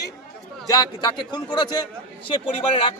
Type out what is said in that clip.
যাকে খুন করেছে সে পরিবারের এক।